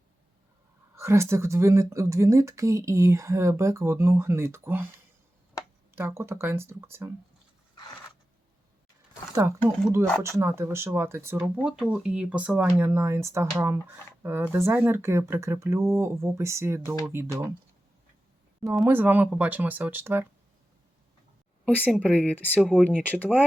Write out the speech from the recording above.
Хрестик в дві нитки і бек в одну нитку. Так, отака інструкція. Так, ну буду я починати вишивати цю роботу, і посилання на інстаграм дизайнерки прикріплю в описі до відео. Ну, а ми з вами побачимося у четвер. Усім привіт! Сьогодні четвер.